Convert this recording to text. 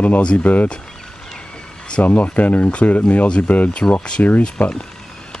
An Aussie bird, so I'm not going to include it in the Aussie Birds Rock series, but